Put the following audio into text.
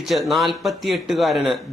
48-കാരന്.